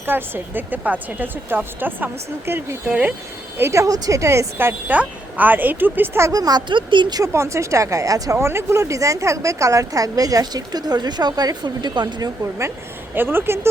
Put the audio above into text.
Skirt set দেখতে পাচ্ছেন, এটা হচ্ছে টপসটা সামসিল্কের ভিতরে, এইটা হচ্ছে এটা স্কার্টটা। আর এই টু পিস থাকবে মাত্র 350 টাকায়। আচ্ছা, অনেকগুলো ডিজাইন থাকবে, কালার থাকবে, জাস্ট একটু ধৈর্য সহকারে full video continue করবেন। এগুলো কিন্তু।